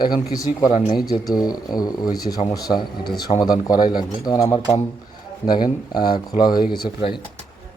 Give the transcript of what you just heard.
এখন কিছুই করার নেই, যেহেতু হয়েছে সমস্যা, এটা সমাধান করাই লাগবে। তখন আমার পাম্প দেখেন খোলা হয়ে গেছে প্রায়।